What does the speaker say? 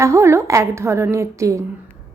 হলো এক ধরনের ট্রেন।